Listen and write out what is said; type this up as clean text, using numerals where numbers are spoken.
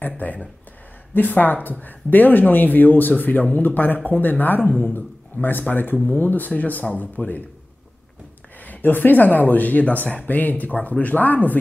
Eterna. De fato, Deus não enviou o seu Filho ao mundo para condenar o mundo, mas para que o mundo seja salvo por ele. Eu fiz a analogia da serpente com a cruz lá no vídeo.